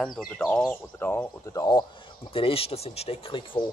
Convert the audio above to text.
Oder da, oder da, oder da. Und der Rest, das sind Stecklinge von